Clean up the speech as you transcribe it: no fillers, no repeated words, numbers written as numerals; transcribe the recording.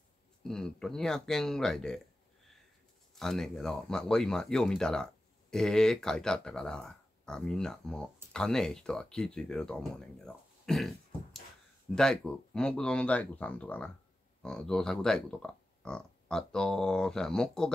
200円ぐらいであんねんけど、まあ、これ今、よう見たら、ええ書いてあったから、みんなもう、金ええ人は気ぃついてると思うねんけど、大工、木造の大工さんとかな、うん、造作大工とか、うん、あと、そうや、木工。